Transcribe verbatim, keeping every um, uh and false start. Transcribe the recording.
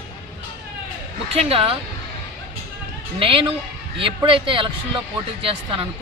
ముఖ్యంగా నేను ఎప్పుడైతే ఎలక్షన్లో పోటీ చేస్తాననుకు.